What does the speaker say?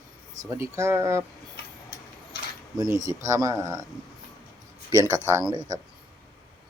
สวัสดีครับ มื้อนี้สิพามา เปลี่ยนกระถางเด้อครับ